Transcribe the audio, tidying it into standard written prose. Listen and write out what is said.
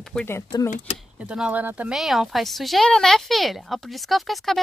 Por dentro também. E a dona Lana também, ó, faz sujeira, né, filha? Ó, por isso que ela fica esse cabelo.